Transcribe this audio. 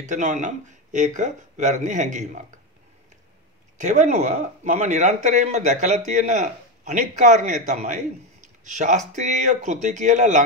හිතනවා නම් ඒක වැරදි හැඟීමක්. තෙවනුව මම නිරන්තරයෙන්ම දැකලා තියෙන අනෙක් කාරණය තමයි ශාස්ත්‍රීය කෘති කියලා.